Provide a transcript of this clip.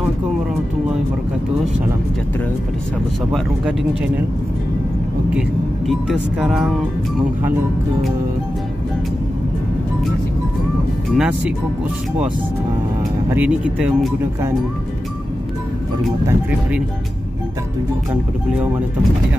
Assalamualaikum warahmatullahi wabarakatuh. Salam sejahtera kepada sahabat-sahabat Rock Garden Channel. Okey, kita sekarang menghala ke Nasi Kukus Bos. Hari ini kita menggunakan perkhidmatan Grab hari ini. Minta tunjukkan kepada beliau mana tempat yang